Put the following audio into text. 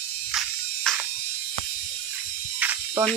ตอน